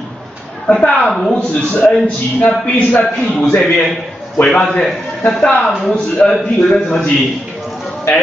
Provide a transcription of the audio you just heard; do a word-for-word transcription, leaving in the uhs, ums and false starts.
那大拇指是 N 极，那 B 是在屁股这边，尾巴这边。那大拇指 N，屁股这边什么极？